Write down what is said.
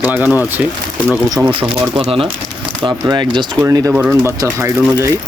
লাগানো আছে, কোনো রকম সমস্যা হওয়ার কথা না। তো আপনারা অ্যাডজাস্ট করে নিতে পারবেন বাচ্চার হাইট অনুযায়ী।